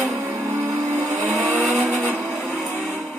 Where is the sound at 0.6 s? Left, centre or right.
Right.